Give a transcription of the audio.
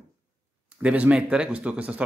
Deve smettere questa storia.